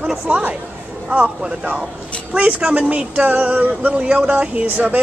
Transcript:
Gonna fly. Oh, what a doll. Please come and meet little Yoda. He's available.